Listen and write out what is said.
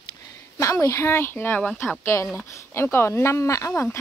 Mã 12 là hoàng thảo kèn này. Em còn 5 mã hoàng thảo.